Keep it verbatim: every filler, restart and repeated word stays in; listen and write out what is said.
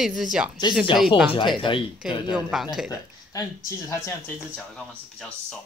这只脚这只脚是可以绑腿的，可以，可以用绑腿的。但其实它这样这只脚的状况是比较松。